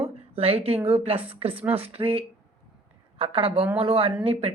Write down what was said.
Lighting plus Christmas tree, అక్కడ బొమ్మలు అన్ని.